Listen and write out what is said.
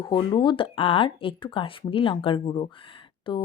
হলুদ আর একটু কাশ্মীরি লঙ্কার গুঁড়ো। তো।